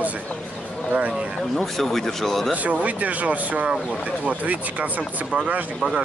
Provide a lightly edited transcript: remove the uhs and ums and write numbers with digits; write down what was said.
Ранее. Ну, все выдержало, да? Все выдержало, все работает. Вот, видите, конструкция багажник.